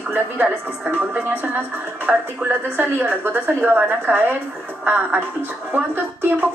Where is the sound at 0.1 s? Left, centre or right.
Right.